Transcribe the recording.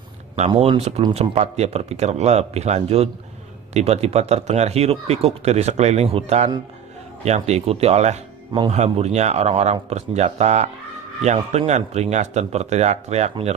Namun sebelum sempat dia berpikir lebih lanjut, tiba-tiba terdengar hiruk-pikuk dari sekeliling hutan yang diikuti oleh menghamburnya orang-orang bersenjata yang dengan beringas dan berteriak-teriak.